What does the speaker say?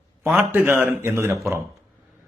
പാട്ടുകാരൻ എന്നതിനപ്പുറം.